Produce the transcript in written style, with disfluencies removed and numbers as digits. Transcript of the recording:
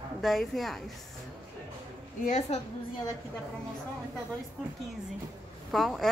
R$ 10. E essa blusinha daqui da promoção está 2 por 15. Qual?